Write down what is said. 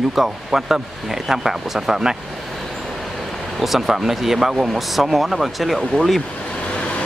Nhu cầu quan tâm thì hãy tham khảo bộ sản phẩm này. Bộ sản phẩm này thì bao gồm có 6 món bằng chất liệu gỗ lim.